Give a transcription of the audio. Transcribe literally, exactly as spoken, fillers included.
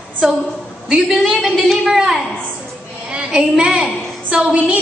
So, do you believe in deliverance? Amen. So, we need